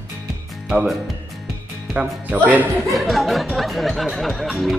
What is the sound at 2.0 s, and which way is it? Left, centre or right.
Speech, centre.